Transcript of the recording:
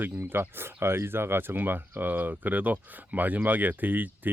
입니까? 이자가 정말 그래도 마지막에.